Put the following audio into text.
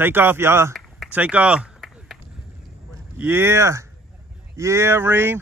Take off, y'all. Take off. Yeah. Yeah, Reem.